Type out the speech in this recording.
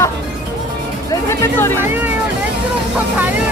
렌즈 배터리. 자유예요. 렌즈로부터 자유예요.